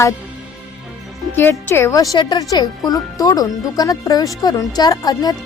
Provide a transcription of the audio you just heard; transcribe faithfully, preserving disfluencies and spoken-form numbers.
गेटचे व शटरचे कुलूप तोडून दुकानात प्रवेश करून चार अज्ञात.